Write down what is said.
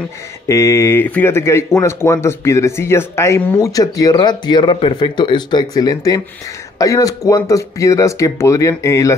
Fíjate que hay unas cuantas piedrecillas, hay mucha tierra, tierra, perfecto, esto está excelente. Hay unas cuantas piedras que podrían,